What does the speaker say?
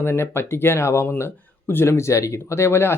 തന്നെ പറ്റിക്കാനാവാമെന്ന് ഉജ്ജ്വലൻ വിചാരിക്കുന്നു. അതേപോലെ.